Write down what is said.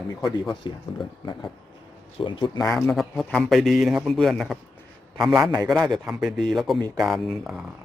มีข้อดีข้อเสียเพื่อนๆนะครับ ส่วนชุดน้ำนะครับ ถ้าทำไปดีนะครับเพื่อนๆนะครับ ทำร้านไหนก็ได้แต่ทำไปดี แล้วก็มีการ